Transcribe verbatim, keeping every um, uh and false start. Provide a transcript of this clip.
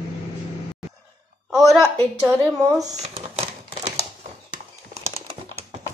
Ahora echaremos.